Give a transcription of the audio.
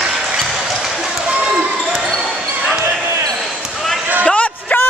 Go up strong.